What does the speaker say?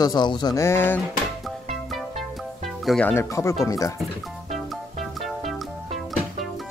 그래서 우선은 여기 안을 파볼 겁니다.